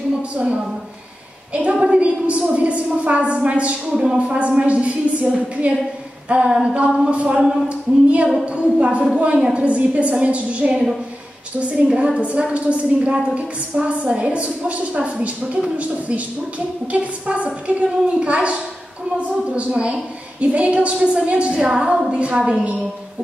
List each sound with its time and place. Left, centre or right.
1.5 s a woman's voice: right
3.9 s speech: centre
4.4 s a woman's voice: right
6.2 s a sound: right
6.5 s a woman's voice: right